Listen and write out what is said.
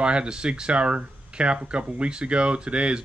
I had the Sig Sauer cap a couple weeks ago. Today is